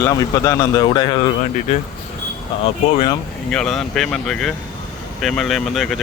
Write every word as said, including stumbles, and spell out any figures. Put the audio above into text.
எல்லாம் இப்போ தான் அந்த உடைகள் வேண்டிட்டு ஆ, போவினம். இங்கால தான் பேமெண்ட் இருக்குது. பேமெண்ட்லேயும் வந்து.